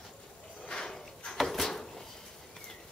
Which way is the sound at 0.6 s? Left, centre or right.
Left.